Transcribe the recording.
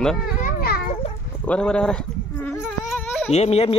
ఒరే ఒరే ఒరే, ఏం ఏం?